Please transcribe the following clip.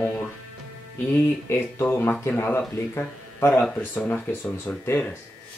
Y esto más que nada aplica para las personas que son solteras.